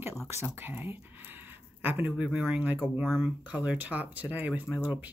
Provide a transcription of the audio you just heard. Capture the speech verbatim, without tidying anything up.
It looks okay. I happen to be wearing like a warm color top today with my little